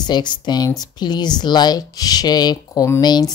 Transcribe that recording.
Extent. Please like, share, comment.